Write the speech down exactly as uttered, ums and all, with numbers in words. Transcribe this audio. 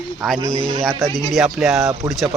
आणि आता दिंडी आपल्या पुढच्या.